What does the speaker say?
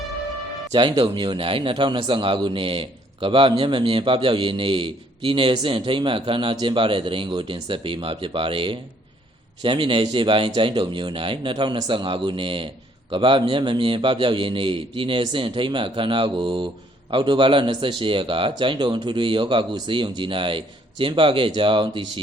ကျိုင်းတုံမြို့၌2025ခုနှစ်ကမ္ဘာမျက်မမြင်ပပျောက်ရေးနေ့ပြည်နယ်အဆင့်အထိမ်းအမှတ်အခမ်းအနားကျင်းပတဲ့သတင်းကိုတင်ဆက်ပေးမှာဖြစ်ပါတယ်။ရှမ်းပြည်နယ်ရှေ့ပိုင်းကျိုင်းတုံမြို့၌2025ခုနှစ်ကမ္ဘာမျက်မမြင်ပပျောက်ရေးနေ့ပြည်နယ်အဆင့်အထိမ်းအမှတ်အခမ်းအနားကိုအောက်တိုဘာလ28ရက်ကကျိုင်းတုံထွေထွေရောဂါကုဆေးရုံကြီး၌ကျင်းပခဲ့ကြောင်းသိရှိ